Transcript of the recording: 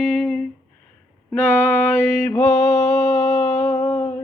নাই ভয়।